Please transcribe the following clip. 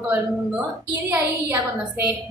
Todo el mundo. Y de ahí ya cuando esté